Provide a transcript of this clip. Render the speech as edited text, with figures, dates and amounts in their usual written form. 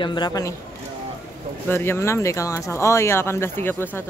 Jam berapa nih? Baru jam 6 deh kalau nggak salah. Oh iya, 18.31.